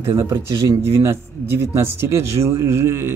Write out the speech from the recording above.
На протяжении 19 лет жил.